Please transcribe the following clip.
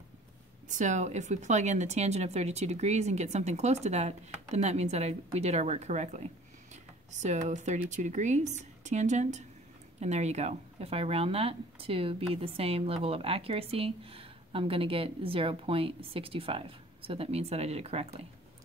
So if we plug in the tangent of 32 degrees and get something close to that, then that means that we did our work correctly. So 32 degrees, tangent, and there you go. If I round that to be the same level of accuracy, I'm going to get 0.65. So that means that I did it correctly.